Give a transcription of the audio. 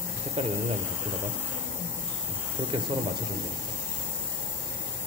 색깔이 은은하게 바뀌나 봐. 그렇게 해서 서로 맞춰주면 되겠다.